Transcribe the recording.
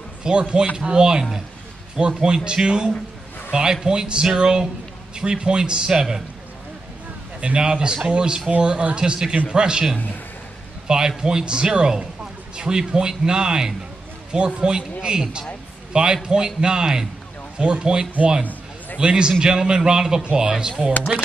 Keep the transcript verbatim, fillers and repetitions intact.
four point one, four point two, five point zero, three point seven. And now the scores for Artistic Impression, five point zero, three point nine, four point eight, five point nine, four point one. Ladies and gentlemen, round of applause for Richard.